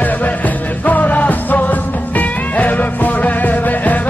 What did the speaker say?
En el corazón, ever forever, ever.